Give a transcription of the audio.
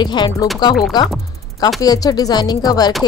Handloom का होगा। काफ़ी अच्छा डिज़ाइनिंग का वर्क है।